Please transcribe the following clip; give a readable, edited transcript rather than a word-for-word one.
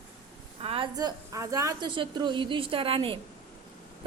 Ajatashatru युधिष्ठिराने.